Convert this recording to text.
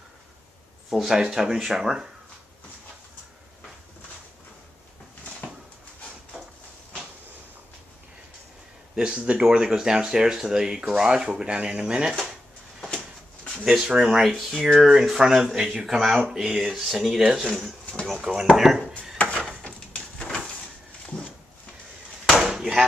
Full-size tub and shower. This is the door that goes downstairs to the garage. We'll go down there in a minute. This room right here in front of, as you come out, is Sunita's, and we won't go in there. You have